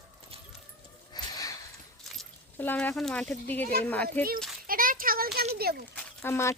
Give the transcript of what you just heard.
চলো আমরা এখন মাঠের দিকে যাই। মাঠের এটা ছাগলকে আমি দেবো। আর মাঠ।